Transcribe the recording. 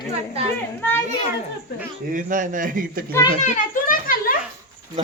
नाही, तेवढंच होतं. हे नाही नाही, तकलीफ. नाही नाही, तू नाही खाल्लं.